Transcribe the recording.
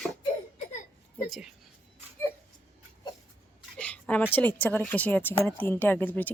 এই যে। আর আমার ছেলে ইচ্ছা করে কেসে যাচ্ছে। এখানে তিনটে আগে বেরিয়েছে।